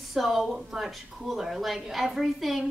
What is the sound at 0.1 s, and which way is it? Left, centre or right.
A woman's voice, centre.